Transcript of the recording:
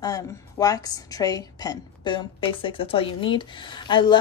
Wax, tray, pen. Boom, basics, that's all you need. I love